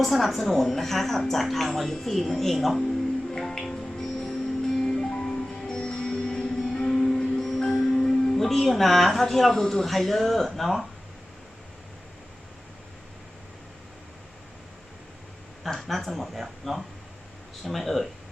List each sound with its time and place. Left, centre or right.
0.0 s speech: centre
3.3 s music: centre
7.9 s speech: centre
15.7 s speech: centre